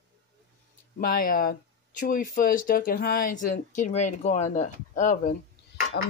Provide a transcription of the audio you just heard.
My chewy fudge Duncan Hines and getting ready to go in the oven. I'm